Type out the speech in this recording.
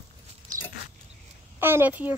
And if you're